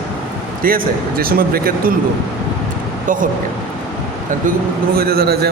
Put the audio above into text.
ঠিক আছে? যে সময় ব্রেকেট তুলবো তখন। তুমি কইতে তারা যে।